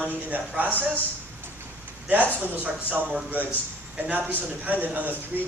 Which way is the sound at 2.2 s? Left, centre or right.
Right.